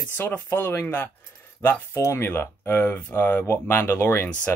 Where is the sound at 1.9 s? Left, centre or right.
Left.